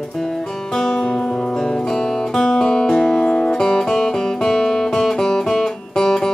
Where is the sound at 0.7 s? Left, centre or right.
Centre.